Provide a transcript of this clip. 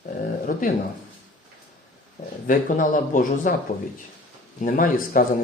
Родина виконала Божу заповідь. Немає сказано.